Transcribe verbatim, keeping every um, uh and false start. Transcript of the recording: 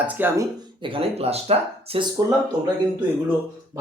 আজকে আমি এখানে ক্লাসটা শেষ করলাম। তোমরা কিন্তু এগুলো।